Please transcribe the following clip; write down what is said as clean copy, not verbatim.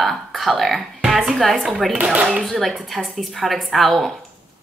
color. As you guys already know, I usually like to test these products out.